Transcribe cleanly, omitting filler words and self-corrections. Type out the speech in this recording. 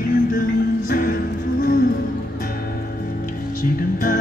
Từng giây từng phút, chỉ cần ta.